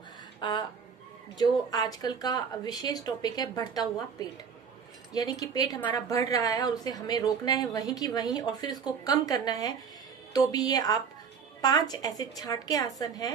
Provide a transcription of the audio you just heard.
जो आजकल का विशेष टॉपिक है बढ़ता हुआ पेट, यानी कि पेट हमारा बढ़ रहा है और उसे हमें रोकना है वहीं की वहीं और फिर उसको कम करना है, तो भी ये आप 5 ऐसे छांट के आसन हैं।